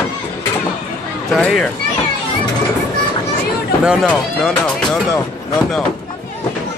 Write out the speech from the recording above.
Tahir. No, no, no, no, no, no, no, no.